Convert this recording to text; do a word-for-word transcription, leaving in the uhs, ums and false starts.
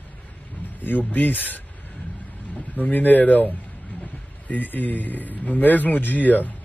E o bis no Mineirão. E, e no mesmo dia.